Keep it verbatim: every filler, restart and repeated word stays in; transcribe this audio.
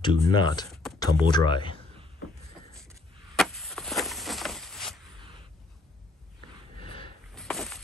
Do not tumble dry.